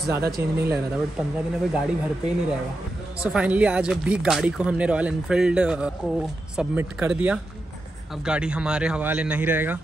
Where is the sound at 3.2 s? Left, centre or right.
Centre.